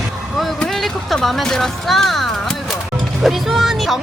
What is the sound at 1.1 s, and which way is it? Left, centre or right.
A woman's voice, centre.